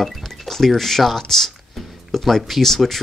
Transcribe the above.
clear shots with my P-switch